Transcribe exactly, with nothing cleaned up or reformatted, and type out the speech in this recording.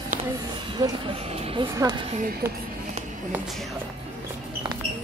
It's good. It's not any good footage.